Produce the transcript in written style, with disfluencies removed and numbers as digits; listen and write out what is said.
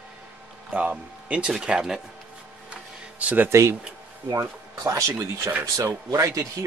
into the cabinet so that they weren't clashing with each other. So what I did here